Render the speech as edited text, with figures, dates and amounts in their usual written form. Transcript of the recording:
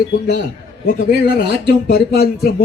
లేకుండా ఒకవేళ రాజ్యం పరిపాలించడం.